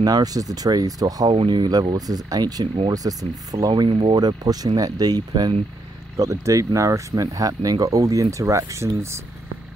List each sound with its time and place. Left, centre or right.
0.0 s speech: right
6.1 s speech: right